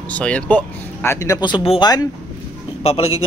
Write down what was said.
So yan po, atin na po subukan. Papalagay ko.